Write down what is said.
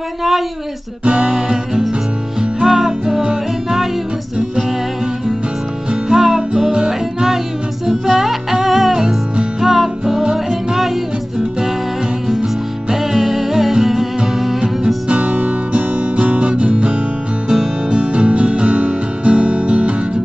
And IU is the best. High 4 and IU is the best. High 4 and IU is the best. High 4 and IU is the best. Best.